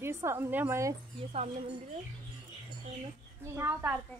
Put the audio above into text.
ये सामने हमारे, ये सामने मंदिर है, ये यहाँ उतारते हैं।